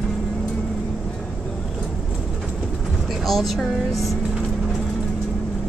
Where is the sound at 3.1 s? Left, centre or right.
Centre.